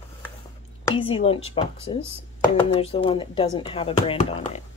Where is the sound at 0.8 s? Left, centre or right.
Centre.